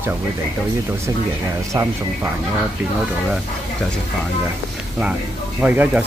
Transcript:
就會嚟到呢度星爺嘅三餸飯嗰邊嗰度咧，就食飯嘅。嗱，我而家就。